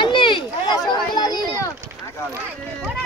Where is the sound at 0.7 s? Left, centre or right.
Left.